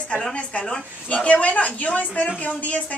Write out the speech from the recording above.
Escalón a escalón. Y qué bueno, yo espero que un día estén.